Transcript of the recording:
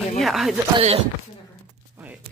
Yeah. Wait.